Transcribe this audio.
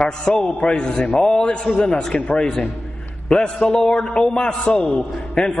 Our soul praises Him. All that's within us can praise Him. Bless the Lord, O my soul, and